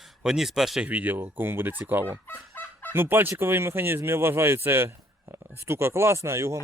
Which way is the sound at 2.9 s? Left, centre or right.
Right.